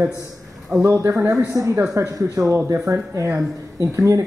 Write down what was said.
It's a little different. Every city does PechaKucha a little different, and in